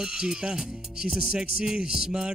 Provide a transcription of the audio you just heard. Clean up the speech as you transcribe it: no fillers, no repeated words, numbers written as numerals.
Cheetah. She's a sexy, smart.